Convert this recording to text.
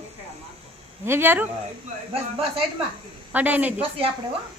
હે વ્યારું? બસ બસ, સાઈડમાં. અડાઈ નહીં. પછી આપણે હો.